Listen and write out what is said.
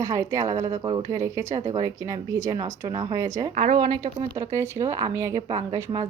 হাঁড়িতে আলাদা আলাদা করে উঠিয়ে রেখেছে যাতে করে কিনা ভিজে নষ্ট না হয়ে যায়। আরও অনেক রকমের তরকারি ছিল। আমি আগে পাঙ্গাস মাছ।